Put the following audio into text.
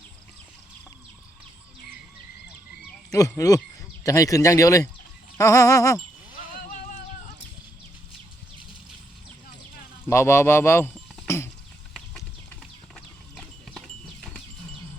ดูดูจะให้ขึ้นอย่างเดียวเลยเอาเอาเอาเอา เบาเบาเบาเบา